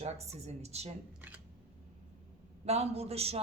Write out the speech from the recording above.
Sizin için. Ben burada şu